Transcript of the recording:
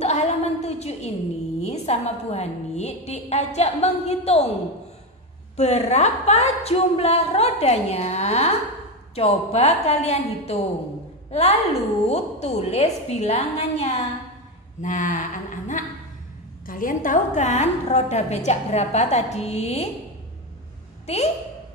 Untuk halaman 7 ini sama Bu Hani diajak menghitung berapa jumlah rodanya. Coba kalian hitung, lalu tulis bilangannya. Nah, anak-anak, kalian tahu kan roda becak berapa tadi?